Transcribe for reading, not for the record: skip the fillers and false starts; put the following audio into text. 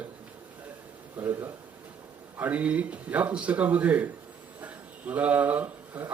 कळलं का? आणि ह्या पुस्तकामध्ये मला.